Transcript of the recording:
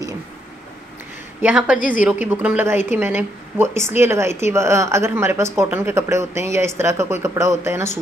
यहाँ पर G zero की बुकरम लगाई थी मैंने, वो इसलिए लगाई थी अगर हमारे पास कॉटन के कपड़े होते हैं या इस तरह का कोई कपड़ा होता है ना।